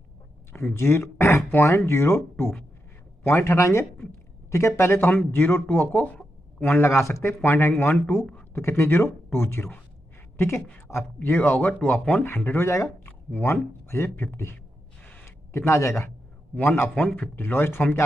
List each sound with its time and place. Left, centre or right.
0.7 s a man's voice: left
5.9 s a sound: left
6.9 s a man's voice: left
10.9 s a man's voice: centre
11.3 s speech: left
12.4 s speech: left
13.3 s a man's voice: left
16.5 s speech: left